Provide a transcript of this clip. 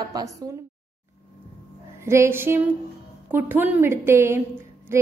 पासून. रेशीम कुठून मिळते?